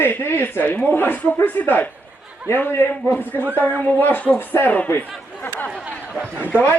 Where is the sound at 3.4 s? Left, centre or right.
Right.